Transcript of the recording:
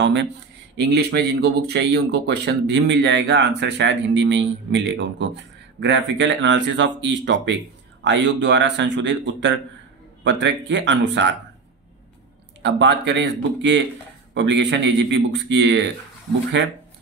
में। इंग्लिश में जिनको बुक चाहिए उनको क्वेश्चन भी मिल जाएगा, आंसर शायद हिंदी में ही मिलेगा उनको। Graphical analysis of each topic आयोग द्वारा संशोधित उत्तर पत्रक के अनुसार। अब बात करें इस बुक के publication, AGP books की ये बुक है।